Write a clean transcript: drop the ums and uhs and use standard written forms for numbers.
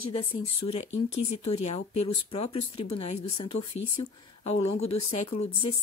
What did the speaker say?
Da censura inquisitorial pelos próprios tribunais do Santo Ofício ao longo do século XVI.